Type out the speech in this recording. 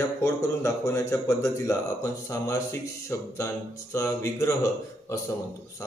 या फोड करून दाखवण्याच्या पद्धतीला आपण सामासिक शब्दांचा विग्रह असं म्हणतो.